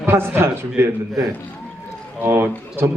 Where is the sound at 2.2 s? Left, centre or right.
Right.